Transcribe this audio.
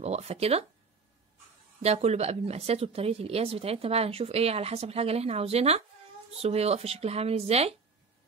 واقفة كده. ده كله بقى بالمقاسات وبطريقة القياس بتاعتنا بقى، هنشوف إيه على حسب الحاجة اللي إحنا عاوزينها. بصوا هي واقفة شكلها عامل إزاي.